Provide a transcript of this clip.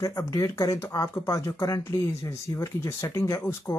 Update करें तो आपके पास जो करंटली रिसीवर की जो सेटिंग है उसको।